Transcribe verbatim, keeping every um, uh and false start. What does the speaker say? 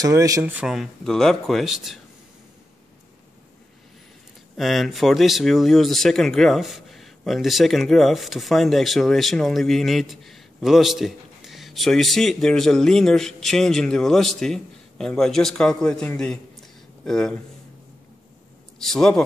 Acceleration from the LabQuest, and for this we will use the second graph. Well, in the second graph, to find the acceleration, only we need velocity. So you see there is a linear change in the velocity, and by just calculating the uh, slope of